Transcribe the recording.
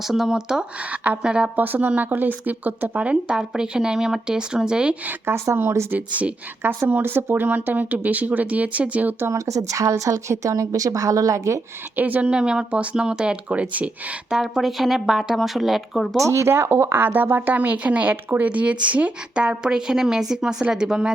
পছন্দ মতো, আপনারা পছন্দ না করলে স্কিপ করতে পারেন। তারপর এখানে আমি আমার টেস্ট অনুযায়ী কাঁচা মরিচ দিচ্ছি। কাঁচা মরিচের পরিমাণটা আমি একটু বেশি করে দিয়েছি, যেহেতু আমার কাছে ঝাল ঝাল খেতে অনেক বেশি ভালো লাগে, এই জন্য আমি আমার পছন্দ মতো অ্যাড করেছি। তারপর এখানে বাটা মশলা অ্যাড করব। জিরা ও আদা বাটা আমি এখানে অ্যাড করে দিয়েছি। তারপর এখানে ম্যাজিক মশলা দিব।